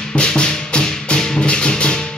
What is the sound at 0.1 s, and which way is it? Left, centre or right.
Music, centre.